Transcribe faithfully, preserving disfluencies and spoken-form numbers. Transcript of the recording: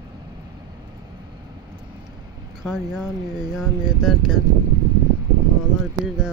Kar yağmıyor yağmıyor derken havalar birden.